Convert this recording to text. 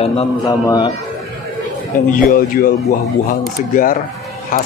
Sama yang jual-jual buah-buahan segar khas.